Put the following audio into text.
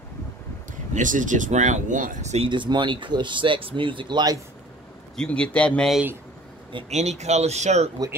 And this is just round one. See this money, kush, sex, music, life. You can get that made in any color shirt with